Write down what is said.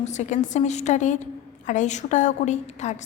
Second সেমিস্টারের 250 টাকা করে, থার্ড।